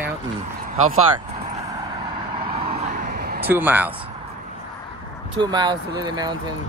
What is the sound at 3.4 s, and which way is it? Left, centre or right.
Speech, centre.